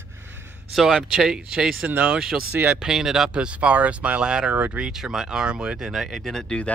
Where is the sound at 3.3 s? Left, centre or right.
Right.